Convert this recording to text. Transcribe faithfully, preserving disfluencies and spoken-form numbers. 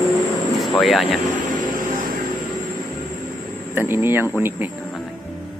Ini Hoyanya. Dan ini yang unik nih teman-teman.